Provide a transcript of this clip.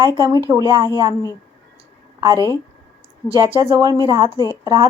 काय कमी ठेवले आहे आम्ही? अरे, ज्याच्याजवळ मी राहत.